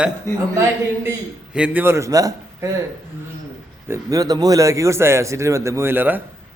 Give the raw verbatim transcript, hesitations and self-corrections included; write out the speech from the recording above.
আমরা হিন্দি। হিন্দি মানুষ না? হ্যাঁ। বিনোদ, মহিলারা কি করছে সিটির মধ্যে মহিলারা?